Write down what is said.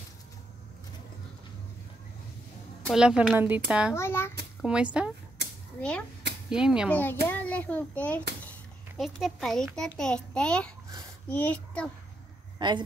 Hola, Fernandita. Hola. ¿Cómo está? Bien. Bien, mi amor. Pero yo le junté este palito de estrella y esto. Ah, ese.